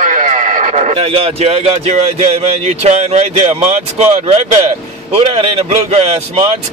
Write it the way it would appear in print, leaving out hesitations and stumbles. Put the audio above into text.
I got you right there, man. You're trying right there. Mod Squad, right back. Who that in the bluegrass? Mod.